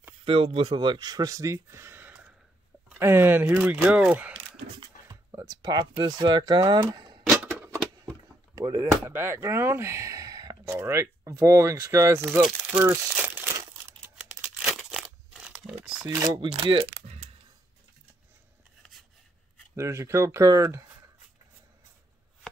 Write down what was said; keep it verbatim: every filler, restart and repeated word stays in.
filled with electricity. And here we go. Let's pop this back on. Put it in the background. All right, Evolving Skies is up first. Let's see what we get. There's your code card.